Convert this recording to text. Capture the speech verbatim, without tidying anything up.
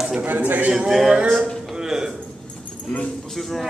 Peruvian dance. Look at that. Hmm? What's this room?